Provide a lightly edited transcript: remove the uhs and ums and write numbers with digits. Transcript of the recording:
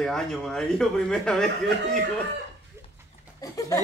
Años, man. Yo primera vez que digo.